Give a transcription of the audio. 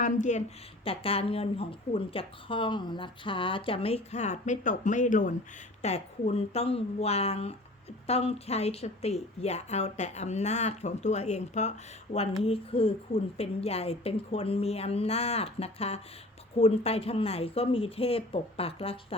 เย็น แต่การเงินของคุณจะคล่องนะคะ จะไม่ขาดไม่ตกไม่หล่น แต่คุณต้องวางต้องใช้สติอย่าเอาแต่อำนาจของตัวเอง เพราะวันนี้คือคุณเป็นใหญ่เป็นคนมีอำนาจนะคะ คุณไปทางไหนก็มีเทพปกปักรักษา